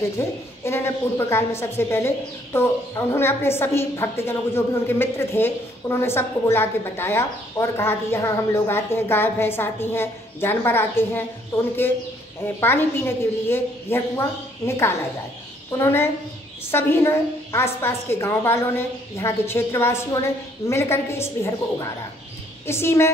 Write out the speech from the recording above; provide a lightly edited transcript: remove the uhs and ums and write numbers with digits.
थे। इन्होंने पूर्व काल में सबसे पहले तो उन्होंने अपने सभी भक्तजनों को, जो भी उनके मित्र थे, उन्होंने सबको बुला के बताया और कहा कि यहाँ हम लोग आते हैं, गाय भैंस आती हैं, जानवर आते हैं, तो उनके पानी पीने के लिए यह कुआं निकाला जाए। उन्होंने सभी ने, आसपास के गांव वालों ने, यहाँ के क्षेत्रवासियों ने मिलकर के इस बीहड़ को उगाड़ा। इसी में।